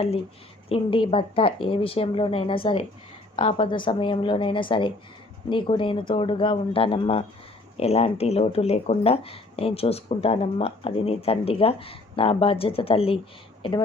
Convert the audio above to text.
తల్లి. తిండి బట్ట ఏ విషయంలోనైనా సరే, ఆపద సమయంలోనైనా సరే నీకు నేను తోడుగా ఉంటానమ్మా. ఎలాంటి లోటు లేకుండా నేను చూసుకుంటానమ్మా. అది నీ తండ్రిగా నా బాధ్యత తల్లి.